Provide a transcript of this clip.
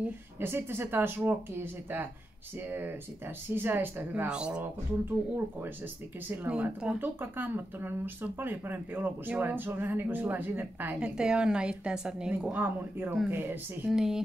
Ja sitten se taas ruokkii sitä sisäistä hyvää oloa, kun tuntuu ulkoisestikin sillä lailla, että kun on tukka kammottunut, niin musta se on paljon parempi olo kuin sillä lailla, että se on vähän niin kuin sillä sinne päin. Ettei anna itsensä niin kuin aamun irokeesi. Niin.